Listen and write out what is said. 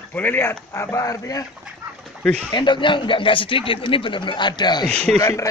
Boleh lihat apa artinya? Entoknya nggak sedikit, ini benar-benar ada. Bukan.